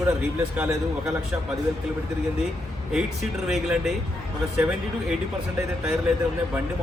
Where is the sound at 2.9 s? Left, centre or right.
Centre.